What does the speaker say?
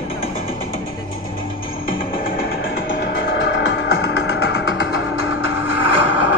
(no speech)